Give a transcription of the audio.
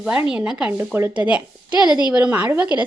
ನಿವಾರಣೆಯನ್ನು ಕಂಡುಕೊಳ್ಳುತ್ತದೆ. ಅಷ್ಟೇ ಅಲ್ಲದೆ ಇವರು ಮಾಡುವ ಕೆಲಸ.